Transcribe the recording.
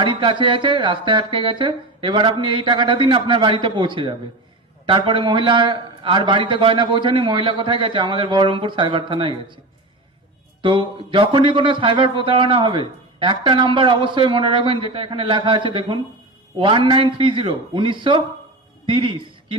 বাড়ির কাছে আছে, রাস্তায় আটকে গেছে, এবার আপনি এই টাকাটা দিন, আপনার বাড়িতে পৌঁছে যাবে। তারপরে মহিলা আর বাড়িতে গয়না পৌঁছানি, মহিলা কোথায় গেছে? আমাদের বহরমপুর সাইবার থানায় গেছে। তো যখনই কোনো সাইবার প্রতারণা হবে, একটা নাম্বার অবশ্যই মনে রাখবেন, যেটা এখানে লেখা আছে দেখুন, 1930, 1930। কি?